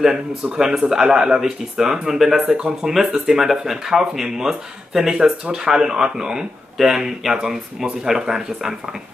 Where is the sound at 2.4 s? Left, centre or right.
Right.